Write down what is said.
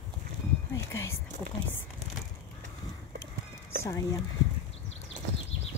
Ay guys, naku guys. Sayang.